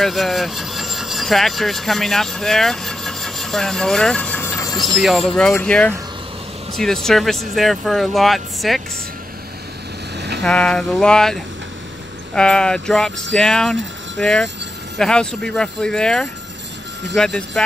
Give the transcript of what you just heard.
The tractors coming up there, front end loader. This will be all the road here. You see the services there for lot 6. The lot drops down there. The house will be roughly there. You've got this back.